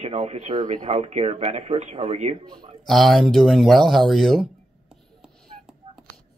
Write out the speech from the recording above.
Officer with Healthcare Benefits. How are you? I'm doing well. How are you?